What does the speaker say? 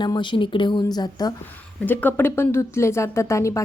Machine इकडे होऊन जातं, म्हणजे कपडे पण धुतले जातात आणि.